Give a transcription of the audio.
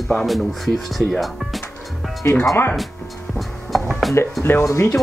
Bare med nogle fifs til jer. Hey, kommer han? Laver du video?